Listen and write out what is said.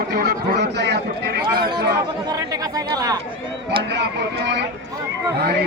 तेवढं थोडंच या सुट्टी मेकरांचं. 15 पोहोचतोय आणि.